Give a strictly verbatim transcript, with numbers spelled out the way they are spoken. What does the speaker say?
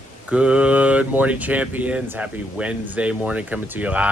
Good morning, champions. Happy Wednesday morning, coming to you live.